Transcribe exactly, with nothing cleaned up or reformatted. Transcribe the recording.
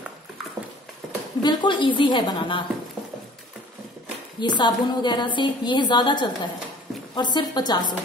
बिल्कुल इजी है बनाना। ये साबुन वगैरह से ये ज्यादा चलता है और सिर्फ पचास रुपए।